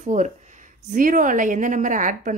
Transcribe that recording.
4. ஜீரோவில் எந்த நம்பரை ஆட் பண்ண.